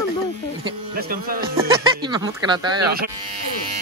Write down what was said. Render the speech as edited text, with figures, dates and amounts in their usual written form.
Laisse comme ça. Il m'a montré l'intérieur.